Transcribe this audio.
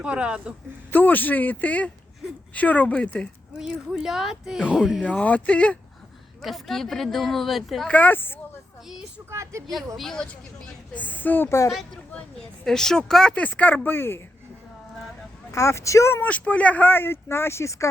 Пораду. Тужити. Що робити? І гуляти. Гуляти. Казки придумувати. І шукати білок. Білочки бігти. Супер. Шукати скарби. А в чому ж полягають наші скарби?